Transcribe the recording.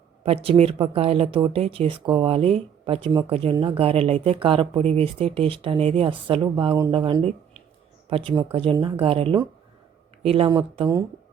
పచ్చిమిరపకాయలతోటే చేసుకోవాలి పచ్చి మొక్కజొన్న గారెలు అయితే. కారపొడి వేస్తే టేస్ట్ అనేది అస్సలు బాగుండవండి పచ్చి మొక్కజొన్న గారెలు. ఇలా మొత్తం.